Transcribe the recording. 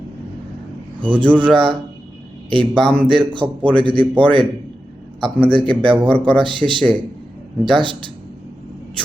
হুজুররা এই বামদের খপ্পরে যদি পড়েন, আপনাদেরকে ব্যবহার করা শেষে জাস্ট।